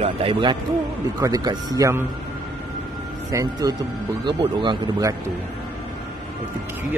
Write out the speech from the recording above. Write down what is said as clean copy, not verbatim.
Tak payah beratur because dekat Siam Center tu berebut orang kena beratur. Have to queue.